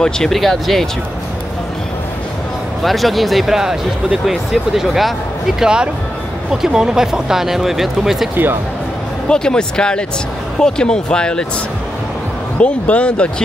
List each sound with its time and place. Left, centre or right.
0.0 s speech: centre
2.8 s speech: centre
9.3 s speech: centre
12.5 s speech: centre